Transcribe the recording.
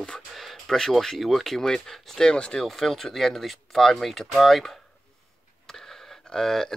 Pressure washer you're working with. Stainless steel filter at the end of this 5 metre pipe. And